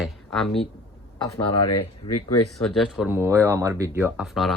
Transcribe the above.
আমি আপনারারে request suggest করমু, ওই আমার ভিডিও আপনারা।